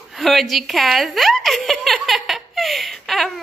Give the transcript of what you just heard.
Rô de casa.